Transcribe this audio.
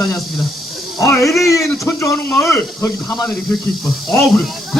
다녀왔습니다. 아, LA에 있는 천주 한옥마을. 거기 밤하늘이 그렇게 이뻐. 아, 그래.